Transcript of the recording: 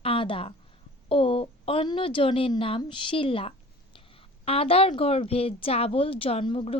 আদা ও অন্যজনের নাম শিল্লা। আদার গর্ভে যাবল জন্মগ্রহণ।